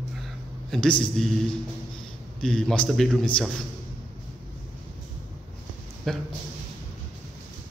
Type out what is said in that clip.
And this is the master bedroom itself. Yeah.